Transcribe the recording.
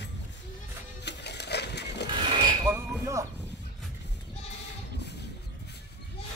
بیا.